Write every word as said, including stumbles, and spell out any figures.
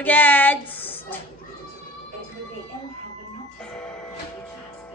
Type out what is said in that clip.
Gets. It would be improper not to.